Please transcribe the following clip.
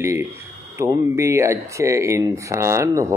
तुम भी अच्छे इंसान हो।